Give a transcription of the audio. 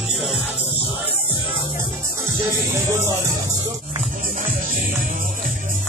Segít meg.